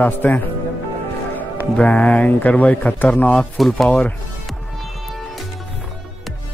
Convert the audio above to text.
रास्ते हैं भयंकर भाई, खतरनाक फुल पावर।